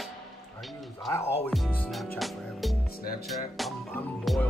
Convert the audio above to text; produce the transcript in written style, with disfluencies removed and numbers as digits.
I always use Snapchat for everything. Snapchat? I'm loyal.